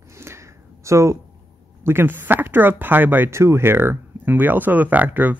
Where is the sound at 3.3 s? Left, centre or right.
Right.